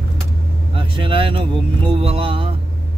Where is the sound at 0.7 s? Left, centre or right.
Right.